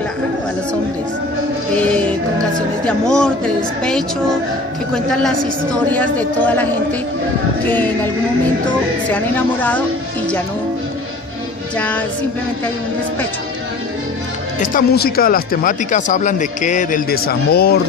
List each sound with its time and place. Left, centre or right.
1.8 s music: centre
2.8 s a woman's voice: centre
9.1 s a woman's voice: centre
14.6 s speech: left